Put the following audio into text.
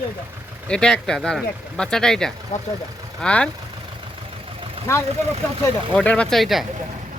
এটা একটা, দাঁড়ান, বাচ্চাটা এটা। বাচ্চা এটা। আর না, এটা বাচ্চা হচ্ছে এটা। ওটার বাচ্চা এটা।